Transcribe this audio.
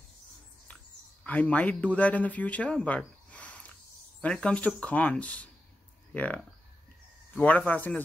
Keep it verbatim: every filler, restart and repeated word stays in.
I might do that in the future, but when it comes to cons, yeah, water fasting is